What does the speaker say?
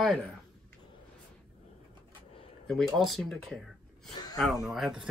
And we all seem to care. I don't know. I had to think.